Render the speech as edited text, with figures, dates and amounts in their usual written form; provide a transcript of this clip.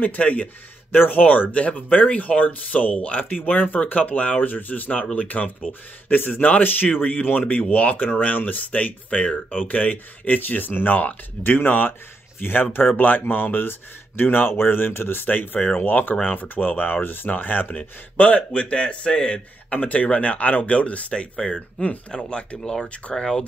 Me tell you, they're hard. They have a very hard sole. After you wear them for a couple hours, they're just not really comfortable. This is not a shoe where you'd want to be walking around the state fair, okay? It's just not. Do not, if you have a pair of Black Mambas, do not wear them to the state fair and walk around for 12 hours. It's not happening. But with that said, I'm going to tell you right now, I don't go to the state fair. I don't like them large crowds.